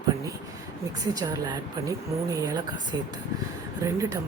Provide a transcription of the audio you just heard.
பண்ணி மிக்ஸி ஜாரில் ஆட் பண்ணி 3 ஏலக்காய் சேர்த்து 2 டம்ளர்.